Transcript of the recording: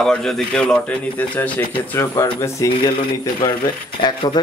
আবার যদি কেউ লটে নিতে চায় সেক্ষেত্রেও পারবে, সিঙ্গেলও নিতে পারবে। এক কথা।